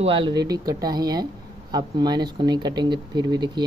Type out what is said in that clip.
Already कटा ही है, आप माइनस को नहीं कटेंगे तो फिर भी देखिए।